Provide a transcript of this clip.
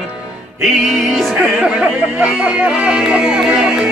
He's hammering.